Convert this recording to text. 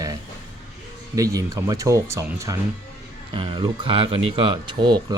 ได้ยินคำว่าโชคสองชั้น ลูกค้าคนนี้ก็โชค